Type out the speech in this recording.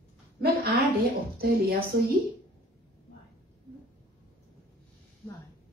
Men er det opp til Elias å gi? Nei.